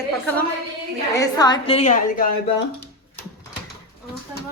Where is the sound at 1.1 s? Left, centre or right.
Centre.